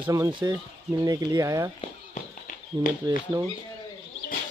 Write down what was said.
संबंध से मिलने के लिए आया हेमंत वैष्णव।